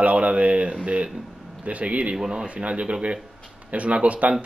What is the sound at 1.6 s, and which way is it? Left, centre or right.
Speech, right.